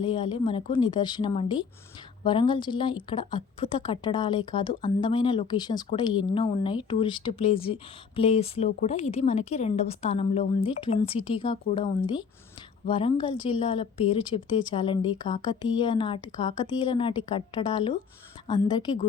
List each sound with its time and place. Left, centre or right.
0.0 s a woman's voice: centre